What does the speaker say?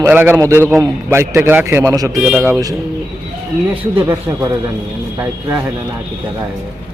এলাকার মধ্যে এরকম বাইক টাইক রাখে মানুষের থেকে টাকা পয়সা? এমনি সুদে ব্যবসা করে জানি, মানে বাইক রাখে না, না কিতা রাখে।